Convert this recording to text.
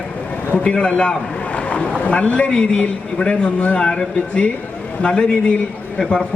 കുട്ടികളെല്ലാം നല്ല രീതിയിൽ ഇവിടെ നിന്ന് ആരംഭിച്ച് നല്ല രീതിയിൽ.